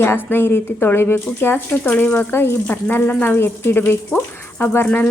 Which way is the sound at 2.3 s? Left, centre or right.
Left.